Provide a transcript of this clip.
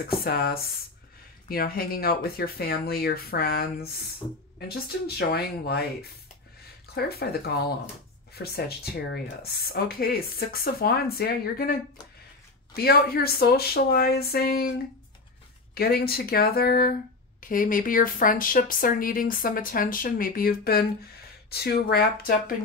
Success, you know, hanging out with your family, your friends, and just enjoying life. Clarify the Golem for Sagittarius. Okay, Six of Wands. Yeah, you're going to be out here socializing, getting together. Okay, maybe your friendships are needing some attention. Maybe you've been too wrapped up in